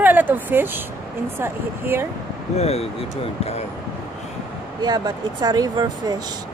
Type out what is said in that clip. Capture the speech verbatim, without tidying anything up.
A lot of fish inside here. Yeah, different color. Yeah, but it's a river fish.